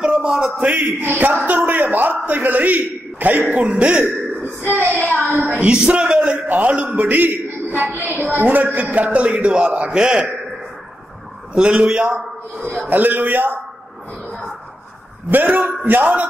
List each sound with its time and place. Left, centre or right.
0.0 s a sound: centre
0.6 s a man's voice: right
3.5 s a man's voice: right
5.1 s speech: right
5.5 s a man's voice: centre
6.4 s a man's voice: right
8.0 s a man's voice: right; by 10.2 s centre
11.5 s a man's voice: right
12.9 s speech: right
15.3 s speech: right